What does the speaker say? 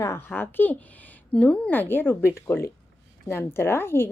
ಹಾಕಿ ನುಣ್ಣಗೆ ರುಬ್ಬಿಟ್ಕೊಳ್ಳಿ. ನಂತರ ಈಗ.